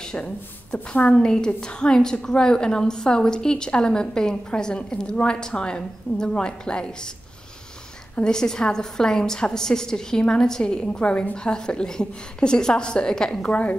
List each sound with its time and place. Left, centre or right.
0.1 s speech: left
1.1 s a woman's voice: centre
8.2 s a woman's voice: centre
13.5 s speech: left